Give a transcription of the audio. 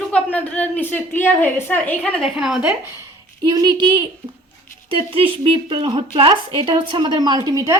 আপনাদের নিচে ক্লিয়ার হয়ে গেছে। আর এখানে দেখেন আমাদের unity 33B plus, এটা হচ্ছে আমাদের মাল্টিমিটার।